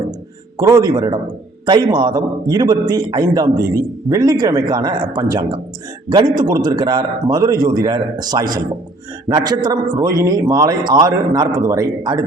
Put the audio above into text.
குரோதி வருடம் தை மாதம் 25ஆம் தேதி வெள்ளிக்கிழமைக்கான பஞ்சாங்கம் கணித்து கொடுத்திருக்கிறார் மதுரை ஜோதிடர் சாய் செல்வம். நட்சத்திரம் ரோஹிணி மாலை 6:40 வரை. அடுத்து.